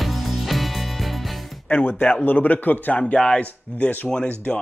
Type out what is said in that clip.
And with that little bit of cook time, guys, this one is done.